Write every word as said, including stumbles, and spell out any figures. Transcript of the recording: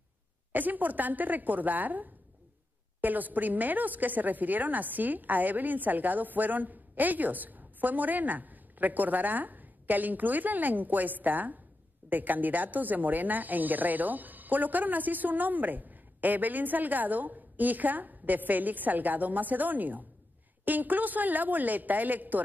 Es importante recordar que los primeros que se refirieron así a Evelyn Salgado fueron ellos, fue Morena. Recordará que al incluirla en la encuesta de candidatos de Morena en Guerrero, colocaron así su nombre, Evelyn Salgado, hija de Félix Salgado Macedonio. Incluso en la boleta electoral.